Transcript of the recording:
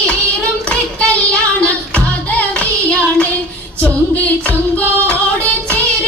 തൃക്കല്യാണ പദവിയാണ്. ചൊങ്ക് ചൊങ്കോട്.